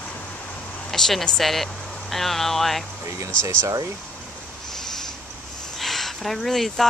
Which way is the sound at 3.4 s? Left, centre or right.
Right.